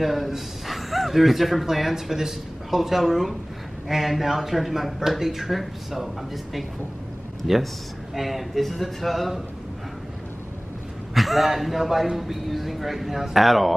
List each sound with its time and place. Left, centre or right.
0.0 s speech: centre
7.4 s speech: centre
8.1 s speech: centre
11.1 s speech: centre